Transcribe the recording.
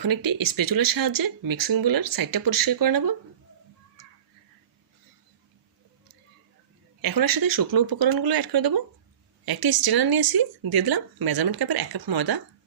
এখন একটি স্প্যাচুলার সাহায্যে মিক্সিং বোলের সাইডটা পরিষ্কার করে নেব। এখন এর সাথে শুকনো উপকরণগুলো অ্যাড করে দেবো। একটি স্ট্রেনার নিয়েছি, দিয়ে দিলাম মেজারমেন্ট কাপের 1 কাপ ময়দা।